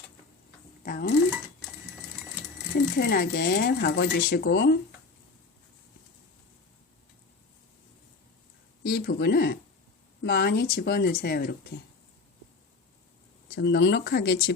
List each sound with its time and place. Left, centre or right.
0.8 s speech: left
3.0 s speech: left
8.8 s speech: left
13.6 s speech: left